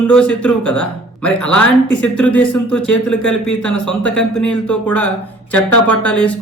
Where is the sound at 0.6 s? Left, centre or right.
Left.